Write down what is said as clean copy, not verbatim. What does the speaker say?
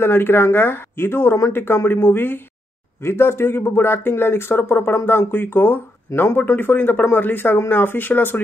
நடிக்கிறாங்க. இது ஒரு romantic comedy movie. Vidharth யோகி பாபுவோட ஆக்டிங்ல நெக்ஸ்ட் வரப்போற படம் தான் குயிக்கோ. நவம்பர் 24 இந்த படம் ரிலீஸ் ஆகும்னு அஃபிஷியலாக சொல்லி.